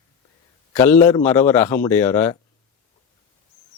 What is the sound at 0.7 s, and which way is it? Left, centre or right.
A man's voice, centre.